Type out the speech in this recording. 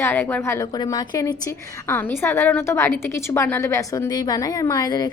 আর একবার ভালো করে মাখিয়ে নিচ্ছি। আমি সাধারণত বাড়িতে কিছু বানালে বেসন দিয়েই বানাই, আর মায়েদের।